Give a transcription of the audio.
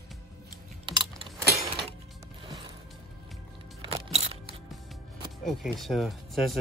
Okay, so it says